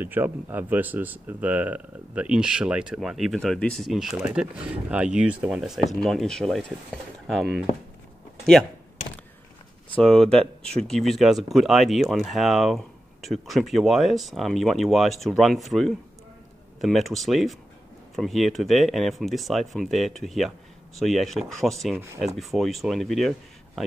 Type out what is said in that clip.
The job versus the insulated one. Even though this is insulated, use the one that says non-insulated. Yeah, so that should give you guys a good idea on how to crimp your wires. You want your wires to run through the metal sleeve from here to there, and then from this side from there to here. So you're actually crossing, as before you saw in the video.